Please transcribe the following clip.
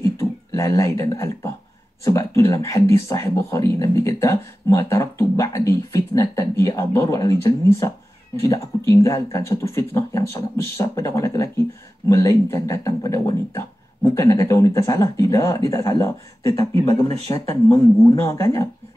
Itu lalai dan alpa. Sebab tu dalam hadis Sahih Bukhari Nabi kata, ma taraktu ba'di fitnatan hiya adaru 'ala rijal nisa. Tidak aku tinggalkan satu fitnah yang sangat besar pada orang lelaki, melainkan datang pada wanita. Bukan nak kata wanita salah, tidak, dia tak salah. Tetapi bagaimana syaitan menggunakannya.